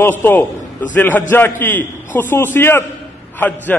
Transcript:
दोस्तों, ज़िलहज्जा की खुसूसियत हज।